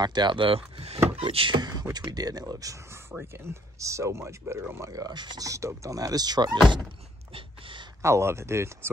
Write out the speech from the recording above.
Knocked out though, which we did, and it looks freaking so much better. Oh my gosh, stoked on that. This truck just, I love it, dude. So.